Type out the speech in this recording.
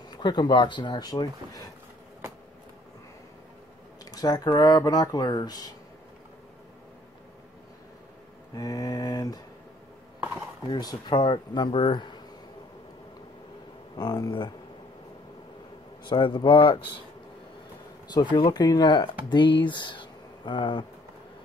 Quick unboxing actually. Sakura binoculars. And here's the part number on the side of the box. So if you're looking at these,